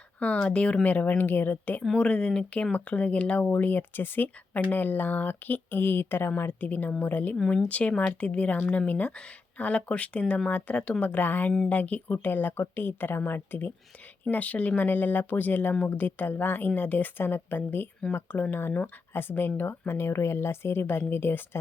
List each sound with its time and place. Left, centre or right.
0.2 s speech: left
2.0 s speech: left
3.6 s speech: left
7.5 s speech: left
19.9 s speech: left